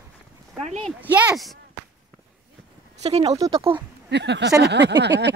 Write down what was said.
Darlene. Yes! Sige, nautot ako. Salamat.